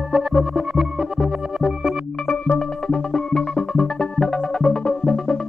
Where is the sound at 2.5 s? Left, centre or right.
Centre.